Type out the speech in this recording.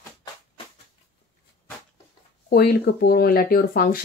கோயிலுக்கு போகிறோம் இல்லாட்டி ஒரு ஃபங்க்ஷன்.